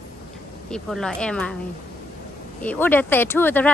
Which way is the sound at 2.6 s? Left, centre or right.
Centre.